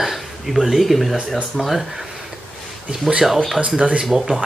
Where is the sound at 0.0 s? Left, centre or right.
Centre.